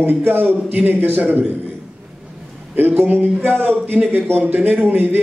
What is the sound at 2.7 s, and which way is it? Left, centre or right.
A man's voice, right.